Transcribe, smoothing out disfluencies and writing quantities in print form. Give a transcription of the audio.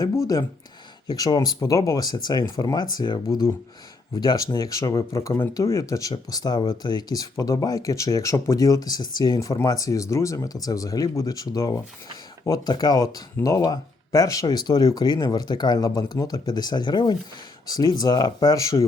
Не буде. Якщо вам сподобалася ця інформація, буду вдячний, якщо ви прокоментуєте, чи поставите якісь вподобайки, чи якщо поділитеся з цією інформацією з друзями, то це взагалі буде чудово. От така от нова, перша в історії України вертикальна банкнота 50 гривень, слід за першою.